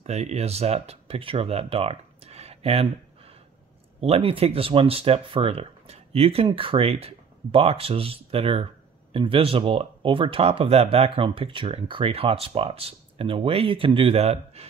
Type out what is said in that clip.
Is that picture of that dog. And let me take this one step further. You can create boxes that are invisible over top of that background picture and create hotspots. And the way you can do that